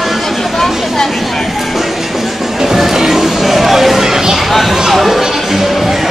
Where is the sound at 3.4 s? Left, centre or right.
Centre.